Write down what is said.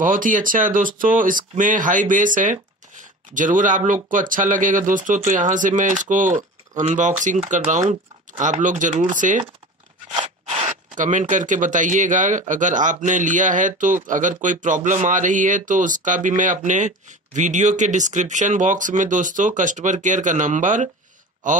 बहुत ही अच्छा है दोस्तों, इसमें हाई बेस है, ज़रूर आप लोग को अच्छा लगेगा दोस्तों। तो यहाँ से मैं इसको अनबॉक्सिंग कर रहा हूँ, आप लोग ज़रूर से कमेंट करके बताइएगा अगर आपने लिया है तो। अगर कोई प्रॉब्लम आ रही है तो उसका भी मैं अपने वीडियो के डिस्क्रिप्शन बॉक्स में दोस्तों कस्टमर केयर का नंबर और।